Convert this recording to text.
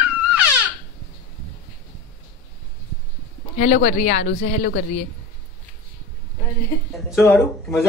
Hello कर रही है आरू से, हेलो कर रही है। सो आरू, मजा।